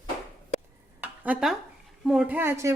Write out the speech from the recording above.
आता मोठ्या आचेवर.